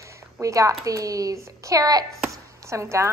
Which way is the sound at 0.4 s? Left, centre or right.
Right.